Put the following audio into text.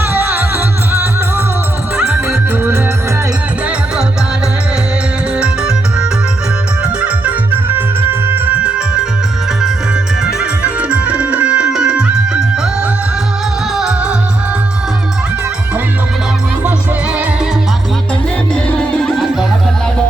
મને ચોર કહીને બગાડે. અરે લોકડાઉનમાં છે બાકી તને મેં આ કડક લાગો.